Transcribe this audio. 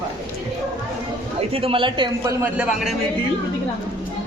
इथे तुम्हाला टेम्पल मधल्या बांगड्या मिळतील.